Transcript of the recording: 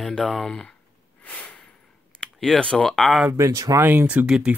And yeah, so I've been trying to get the